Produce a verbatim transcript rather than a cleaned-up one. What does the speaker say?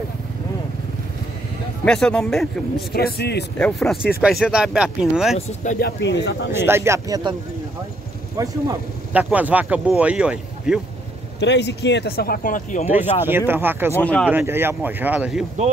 Como é seu nome mesmo? Que eu me esqueço. Francisco. É o Francisco, aí você é da Ibiapina, né? Francisco da Ibiapina, exatamente. Esse da Ibiapina tá... Pode filmar. Tá com as vacas boas aí, ó, viu? três e quinhentos essa vacona aqui, ó, mojada, três e quinhentos, uma vaca zona grande aí, a mojada, viu?